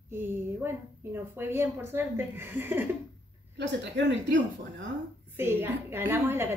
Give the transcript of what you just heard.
Y bueno, y nos fue bien, por suerte. Claro, se trajeron el triunfo, ¿no? Sí, ganamos en la